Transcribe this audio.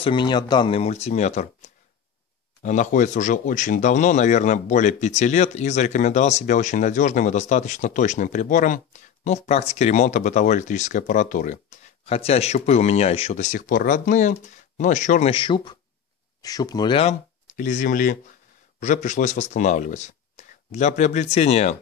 У меня данный мультиметр находится уже очень давно, наверное, более 5 лет, и зарекомендовал себя очень надежным и достаточно точным прибором, но в практике ремонта бытовой электрической аппаратуры. Хотя щупы у меня еще до сих пор родные, но черный щуп, щуп нуля или земли, уже пришлось восстанавливать. Для приобретения